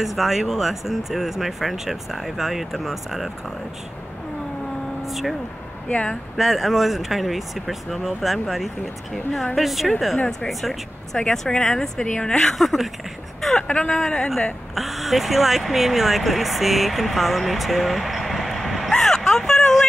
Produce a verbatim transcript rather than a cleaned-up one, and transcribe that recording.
Valuable lessons. It was my friendships that I valued the most out of college. Aww. It's true. Yeah. That I wasn't trying to be super sentimental, but I'm glad you think it's cute. but No, I really it's true though. No, it's very true. so true. So I guess we're gonna end this video now. Okay. I don't know how to end it. If you like me and you like what you see, you can follow me too. I'll put a link.